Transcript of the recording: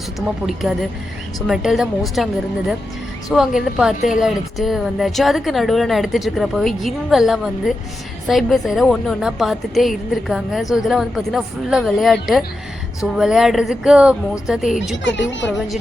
சுத்தமாக பிடிக்காது. So metal தான் மோஸ்ட்டாக அங்கே இருந்தது. ஸோ அங்கேருந்து பார்த்து எல்லாம் எடுத்துகிட்டு வந்தாச்சு. அதுக்கு நடுவில் நான் எடுத்துகிட்டு இருக்கிறப்பவே இவங்கெல்லாம் வந்து சைட் பை சைடாக ஒன்று ஒன்றா பார்த்துட்டே இருந்திருக்காங்க. ஸோ இதெல்லாம் வந்து பார்த்திங்கன்னா ஃபுல்லாக விளையாட்டு. ஸோ விளையாடுறதுக்கு மோஸ்ட்டாக தேஜுக்கிட்டையும் பிரபஞ்ச.